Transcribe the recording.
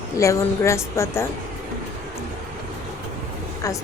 Lemon গ্রাস পাতা। আজ।